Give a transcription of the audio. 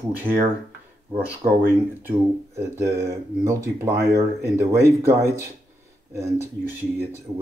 Put here was going to the multiplier in the waveguide, and you see it.